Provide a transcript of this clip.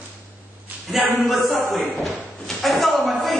And I remember Subway. I fell on my face.